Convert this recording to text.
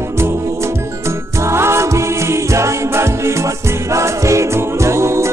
Nzambi yaimba ndi wasila tilulu.